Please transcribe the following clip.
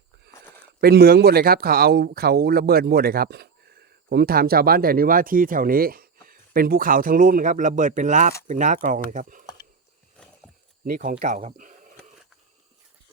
เป็นเหมืองหมดเลยครับ เขาระเบิดหมดเลยครับ ผมถามชาวบ้านแถวนี้ว่าที่แถวนี้ เป็นภูเขาทั้งลูกนะครับ ระเบิดเป็นลาบเป็นหน้ากลองเลยครับ นี่ของเก่าครับ